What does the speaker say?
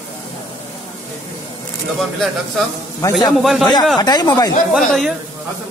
दवा मिला है डॉक्टर साहब। भैया मोबाइल हटाइए मोबाइल। मोबाइल हटाइए।